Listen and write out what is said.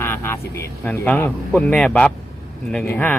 1551 นั่นของคุณแม่บับ 15